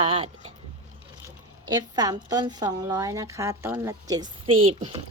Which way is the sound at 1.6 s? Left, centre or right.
Centre.